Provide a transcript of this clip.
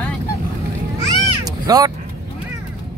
Good.